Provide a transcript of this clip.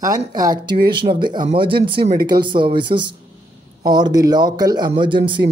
And activation of the emergency medical services or the local emergency.